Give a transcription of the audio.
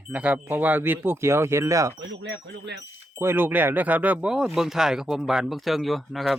นะครับ เพราะว่าวิทย์ภูเขียวเห็นแล้ว ควายลูกแรก ควายลูกแรก ควายลูกแรกเด้อครับเด้อ โอ้ย เบิ่งท้ายครับผม บานเบิ่งเชิงอยู่นะครับ